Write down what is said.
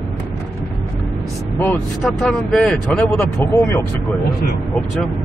뭐 스타트 하는데 전에보다 버거움이 없을 거예요. 없어요. 없죠?